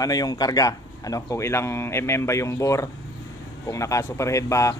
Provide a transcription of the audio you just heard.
Ano yung karga, ano, kung ilang mm ba yung bore, kung naka superhead ba.